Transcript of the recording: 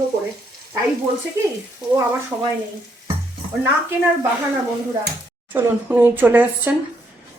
করে, তাই বলছে কি ও আমার সময় নেই, ও না কেনার বাহানা বন্ধুরা। চলুন, উনি চলে এসছেন।